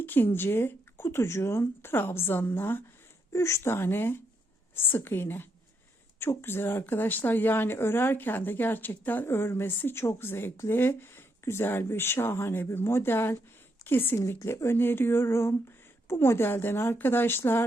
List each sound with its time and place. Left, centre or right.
0.0 s speech: left
3.3 s speech: left